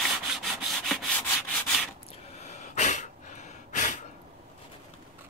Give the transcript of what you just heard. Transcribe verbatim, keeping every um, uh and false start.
(no speech)